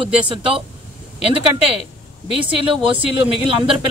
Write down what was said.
ఉద్దేశంతో, ఎందుకంటే బీసీలు, ఓసీలు మిగిలిన అందరి.